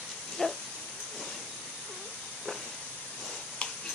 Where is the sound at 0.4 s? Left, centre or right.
Centre.